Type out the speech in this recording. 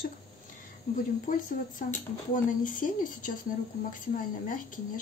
Будем пользоваться. По нанесению сейчас на руку максимально мягкий, нежный.